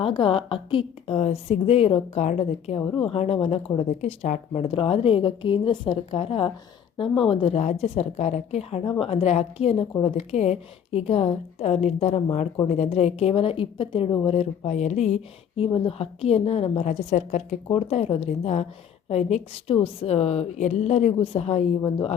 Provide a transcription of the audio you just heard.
ಆಗ ಅಕ್ಕಿ ಸಿಗದೇ ಇರೋ ಕಾರಣದಕ್ಕೆ ಅವರು ಹಣವನ್ನು ಕೊಡೋದಕ್ಕೆ ಸ್ಟಾರ್ಟ್ ಮಾಡಿದ್ರು. ಆದರೆ ಈಗ ಕೇಂದ್ರ ಸರ್ಕಾರ ನಮ್ಮ ಒಂದು ರಾಜ್ಯ ಸರ್ಕಾರಕ್ಕೆ ಹಣ ಅಂದರೆ ಅಕ್ಕಿಯನ್ನು ಕೊಡೋದಕ್ಕೆ ಈಗ ನಿರ್ಧಾರ ಮಾಡಿಕೊಂಡಿದೆ. ಅಂದರೆ ಕೇವಲ 22.5 ರೂಪಾಯಿಯಲ್ಲಿ ಈ ಒಂದು ಅಕ್ಕಿಯನ್ನು ನಮ್ಮ ರಾಜ್ಯ ಸರ್ಕಾರಕ್ಕೆ ಕೊಡ್ತಾ ಇರೋದ್ರಿಂದ ನೆಕ್ಸ್ಟು ಎಲ್ಲರಿಗೂ ಸಹ ಈ ಒಂದು.